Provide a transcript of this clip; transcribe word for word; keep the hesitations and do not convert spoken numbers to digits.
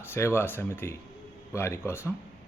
సేవా సమితి వారి కోసం.